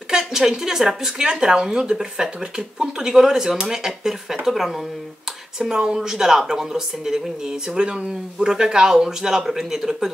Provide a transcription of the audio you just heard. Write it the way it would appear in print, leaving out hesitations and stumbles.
Cioè, in teoria se era più scrivente era un nude perfetto, perché il punto di colore secondo me è perfetto, però non sembra un lucidalabbra quando lo stendete, quindi se volete un burro cacao o un lucidalabbra prendetelo e poi.